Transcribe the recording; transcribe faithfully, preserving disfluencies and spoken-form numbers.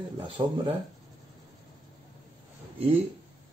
La sombra y.